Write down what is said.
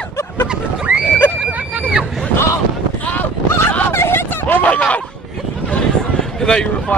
Oh my god! I thought you were flying.